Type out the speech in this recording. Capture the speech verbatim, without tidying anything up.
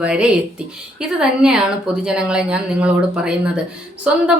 വരെ എത്തി. ഇത് തന്നെയാണ് പൊതുജനങ്ങളെ ഞാൻ നിങ്ങളോട് പറയുന്നത്. സ്വന്തം.